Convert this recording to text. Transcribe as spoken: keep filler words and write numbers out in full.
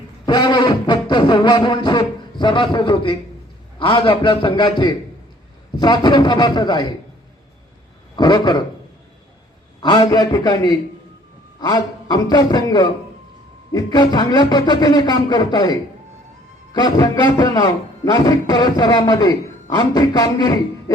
त्यावेळेस फक्त सव्वा दोनशे सभासद होते. आज आपल्या संघाचे सातशे सभासद आहे. खरोखरच आज या ठिकाणी आज आमचा संघ इतका चांगल्या पद्धतीने काम करत आहे का संघाचं नाव नाशिक परिसरामध्ये आमची कामगिरी.